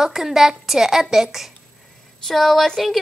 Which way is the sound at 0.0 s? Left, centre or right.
Centre.